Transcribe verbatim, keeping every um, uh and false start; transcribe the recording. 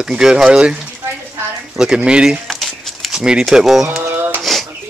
Looking good, Harley. Looking meaty. Meaty pit bull.